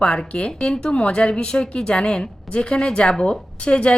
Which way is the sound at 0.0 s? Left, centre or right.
Left.